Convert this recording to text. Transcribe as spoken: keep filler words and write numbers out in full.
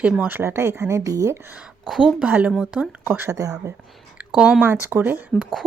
সেই মশলাটা এখানে দিয়ে খুব ভালো মতন কষাতে হবে, কম আঁচ করে। খুব।